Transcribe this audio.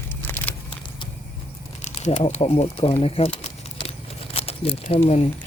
จะเอาออกหมดก่อนนะครับ เดี๋ยวถ้ามัน